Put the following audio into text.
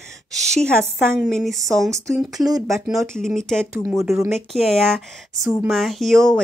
She has sung many songs to include but not limited to Mũndũrũme Kĩeya, Cuma Hiũ.